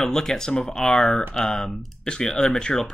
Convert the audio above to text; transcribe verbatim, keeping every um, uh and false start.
Look at some of our um, basically other material.